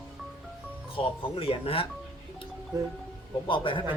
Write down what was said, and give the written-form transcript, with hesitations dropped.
ขอบของเหรียญนะฮะ คือผมออกแบบให้เป็น